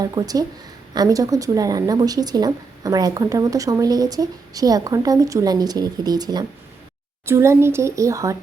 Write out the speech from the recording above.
করছি। আমি যখন চুলা রান্না বসিয়েছিলাম আমার 1 ঘন্টার মতো সময় লেগেছে। সেই 1 ঘন্টা আমি চুলার নিচে রেখে দিয়েছিলাম। চুলার নিচে এই হট।